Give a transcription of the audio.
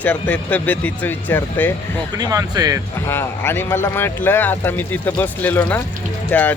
विचारतंय, तब्येतीचं विचारतंय. कोकणी माणसं आहेत. हा, आणि मला म्हटलं, आता मी तिथं बसलेलो ना त्या.